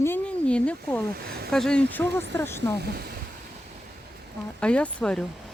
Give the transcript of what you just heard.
Ні-ні-ні, ніколи. Каже, нічого страшного. А я сварю.